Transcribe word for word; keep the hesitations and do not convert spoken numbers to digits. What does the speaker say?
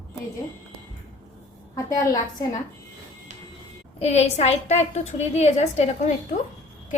এই যে হাতে আর লাগছে না। এই এই সাইডটা একটু ছুরি দিয়ে জাস্ট এরকম একটু।